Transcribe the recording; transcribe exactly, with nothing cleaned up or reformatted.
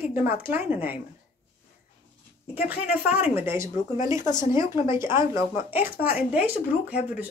Ik de maat kleiner nemen. Ik heb geen ervaring met deze broek en wellicht dat ze een heel klein beetje uitloopt. Maar echt waar, in deze broek hebben we dus